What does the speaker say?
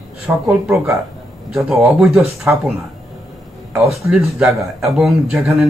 সকল প্রকার যত অবৈধ স্থাপনা, অশ্লীল জায়গা এবং যেখানে।